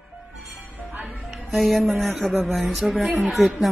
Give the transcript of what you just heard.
Ayan mga kababayan, sobrang ang cute.